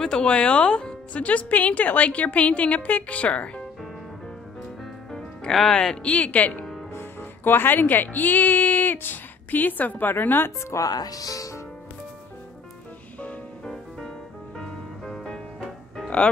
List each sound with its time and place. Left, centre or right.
0.0 s speech: centre
5.1 s music: centre
5.7 s speech: centre
6.9 s speech: left
10.7 s speech: left
14.6 s music: centre